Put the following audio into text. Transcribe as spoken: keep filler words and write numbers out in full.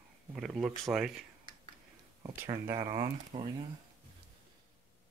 What it looks like. I'll turn that on for you.